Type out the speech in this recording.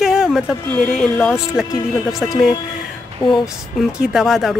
है, मतलब मेरे in laws luckily मतलब सच में वो उनकी दवा दारू।